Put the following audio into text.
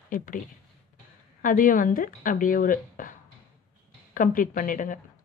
இப்படி அதையும் வந்து அப்படியே ஒரு கம்ப்ளீட் பண்ணிவிடுங்க.